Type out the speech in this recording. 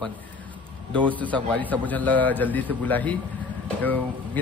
अपन दोस्त संगवारी सबो झन ला जल्दी से बुलाही। तो।